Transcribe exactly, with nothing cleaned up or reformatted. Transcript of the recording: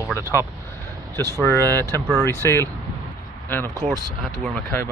Over the top, just for a temporary sail. And of course I had to wear my Kybar.